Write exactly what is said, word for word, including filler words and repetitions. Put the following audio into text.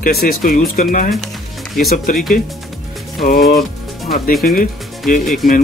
कैसे इसको यूज़ करना है, ये सब तरीके। और आप देखेंगे ये एक मैनुअल।